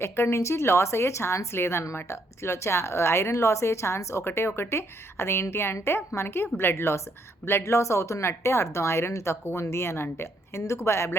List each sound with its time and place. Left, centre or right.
0.0 s speech: left